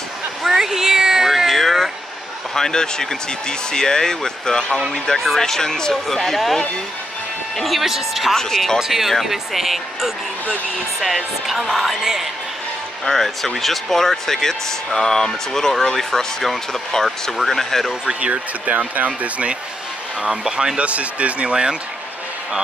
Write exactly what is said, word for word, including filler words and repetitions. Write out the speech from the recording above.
We're here. We're here. Behind us, you can see D C A with the Halloween decorations, cool Oogie Boogie. And he was just talking, he was just talking too. Yeah. He was saying, Oogie Boogie says, come on in. All right, so we just bought our tickets. Um, it's a little early for us to go into the park, so we're gonna head over here to downtown Disney. Um, behind us is Disneyland.